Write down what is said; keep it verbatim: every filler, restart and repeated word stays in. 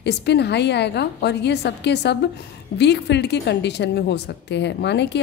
Spin high आएगा और ये सब के सब वीक फील्ड की कंडीशन में हो सकते हैं। माने कि।